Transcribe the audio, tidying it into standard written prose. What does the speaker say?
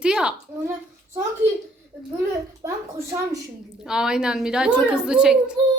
Ya. Ona sanki böyle ben koşarmışım gibi. Aynen, Miray çok hızlı çekti.